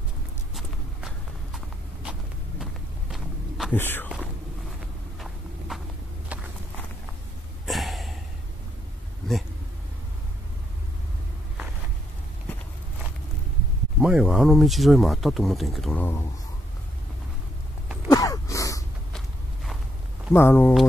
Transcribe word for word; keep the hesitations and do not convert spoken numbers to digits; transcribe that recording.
よいしょ。ね。前はあの道沿いもあったと思ってんけどな。まああの。